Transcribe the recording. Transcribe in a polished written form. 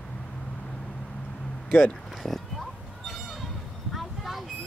Good.